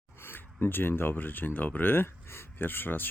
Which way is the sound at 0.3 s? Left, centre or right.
Left.